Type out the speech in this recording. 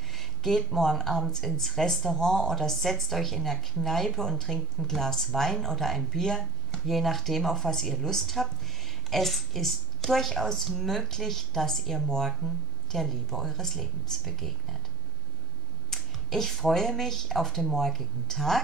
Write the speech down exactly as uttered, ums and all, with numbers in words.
Geht morgen abends ins Restaurant oder setzt euch in der Kneipe und trinkt ein Glas Wein oder ein Bier, je nachdem, auf was ihr Lust habt. Es ist durchaus möglich, dass ihr morgen der Liebe eures Lebens begegnet. Ich freue mich auf den morgigen Tag.